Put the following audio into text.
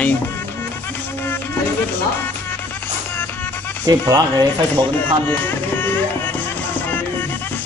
គេ block ឯ Facebook នេះថតយើង។